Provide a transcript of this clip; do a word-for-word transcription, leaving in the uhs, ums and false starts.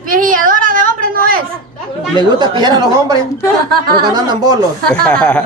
Viejilladora de hombres no es. Le gusta pillar a los hombres, pero cuando andan bolos.